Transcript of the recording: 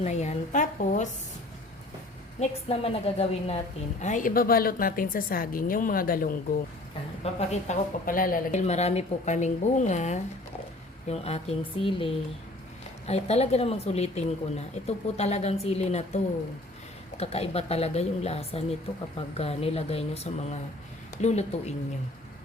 Na yan. Tapos, next naman na gagawin natin ay ibabalot natin sa saging yung mga galunggong. Papakita ko pa pala, lalagay. Marami po kaming bunga, yung aking sili. Ay talaga namang sulitin ko na. Ito po talagang sili na to. Kakaiba talaga yung lasa nito kapag nilagay nyo sa mga lulutuin nyo.